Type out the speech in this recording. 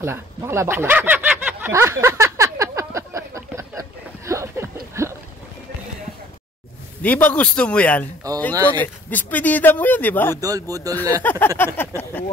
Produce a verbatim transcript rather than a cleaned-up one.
Bakla, bakla, bakla. Di ba gusto mo yan? Oo nga eh. Despedida mo yan, di ba? Budol, budol na.